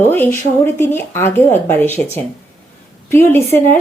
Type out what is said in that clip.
এই শহরে তিনি আগেও একবার এসেছেন। প্রিয় লিসেনার।